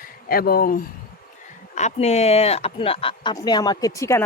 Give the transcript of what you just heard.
এবং আপনি আমাকে ঠিকানা।